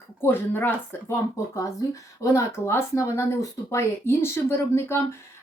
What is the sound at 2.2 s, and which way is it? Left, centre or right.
Speech, left.